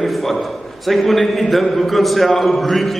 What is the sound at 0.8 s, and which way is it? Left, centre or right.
A man's voice, centre.